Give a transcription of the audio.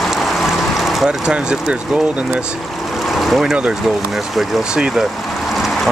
A lot of times if there's gold in this, well, we know there's gold in this, but you'll see the